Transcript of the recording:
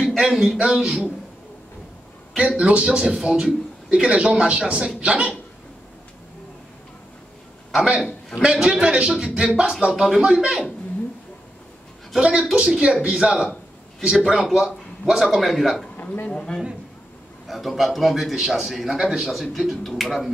Un jour que l'océan s'est fendu et que les gens marchaient à sec. Jamais. Amen. Mais Dieu fait des choses qui dépassent l'entendement humain. C'est pour ça que tout ce qui est bizarre là, qui se prend en toi, vois ça comme un miracle. Amen. Ton patron veut te chasser. Il n'a qu'à te chasser, Dieu te trouvera.